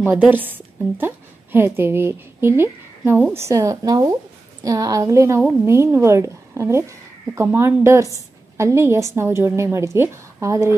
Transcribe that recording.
Mother's ಅಂತ ಹೇಳ್ತೇವೆ. ಇಲ್ಲಿ ನಾವು ಆಗಲೇ ನಾವು ಮೇನ್ ವರ್ಡ್ ಅಂದರೆ ಕಮಾಂಡರ್ಸ್ ಅಲ್ಲಿ ಎಸ್ ನಾವು ಜೋಡಣೆ ಮಾಡಿದ್ವಿ. ಆದರೆ.